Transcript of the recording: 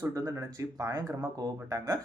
சொல்லிட்டு வந்து நினைச்சு பயங்கரமா கோவப்பட்டாங்க.